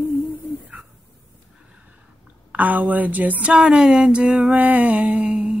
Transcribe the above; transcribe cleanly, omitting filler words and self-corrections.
I would just turn it into rain.